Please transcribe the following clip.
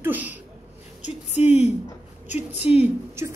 Touches, tu tires, tu tires, tu